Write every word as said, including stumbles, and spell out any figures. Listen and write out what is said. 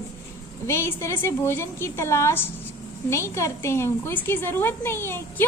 वे इस तरह से भोजन की तलाश नहीं करते हैं, उनको इसकी जरूरत नहीं है। क्यों?